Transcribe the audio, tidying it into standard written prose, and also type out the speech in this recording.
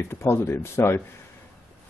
To positive. So